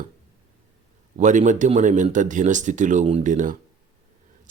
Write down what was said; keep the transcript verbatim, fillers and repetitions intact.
వారి మధ్య మనం ఎంత దీనస్థితిలో ఉండినా.